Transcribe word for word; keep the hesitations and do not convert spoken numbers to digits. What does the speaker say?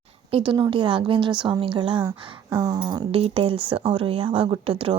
ಇದು ನೋಡಿ ರಾಘವೇಂದ್ರ ಸ್ವಾಮಿಗಳ ಡೀಟೇಲ್ಸ್, ಅವರು ಯಾವಾಗ ಹುಟ್ಟಿದ್ರು.